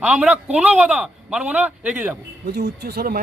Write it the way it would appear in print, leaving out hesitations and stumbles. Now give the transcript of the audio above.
আমরা কোনো বাধা মানব না, এগিয়ে যাব। বলছি উচ্চস্বরে।